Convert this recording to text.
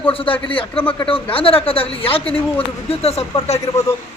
ಗೊಳಿಸೋದಾಗಲಿ, ಅಕ್ರಮ ಕಟ್ಟಡ ಒಂದು ಬ್ಯಾನರ್ ಹಾಕೋದಾಗಲಿ, ಯಾಕೆ ನೀವು ಒಂದು ವಿದ್ಯುತ್ ಸಂಪರ್ಕ ಆಗಿರ್ಬೋದು.